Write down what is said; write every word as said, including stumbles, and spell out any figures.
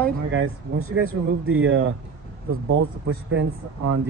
Alright guys, once you guys remove the uh, those bolts, the push pins on the